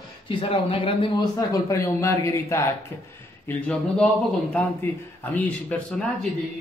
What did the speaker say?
Ci sarà una grande mostra col premio Margherita Hack. Il giorno dopo, con tanti amici, personaggi di